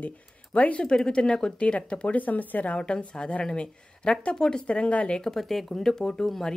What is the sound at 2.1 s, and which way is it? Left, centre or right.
Speech, left.